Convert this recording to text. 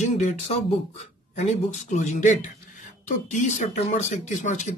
Dates of book यानी books closing date. तो 30 सितंबर से 31 मार्च की।